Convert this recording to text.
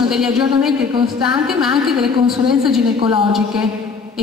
Degli aggiornamenti costanti, ma anche delle consulenze ginecologiche.